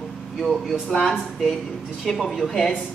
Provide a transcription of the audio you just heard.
Your slants, the shape of your hairs.